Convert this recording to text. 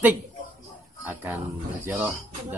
Akan berziarah.